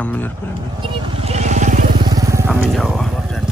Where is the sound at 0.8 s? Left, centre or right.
Centre.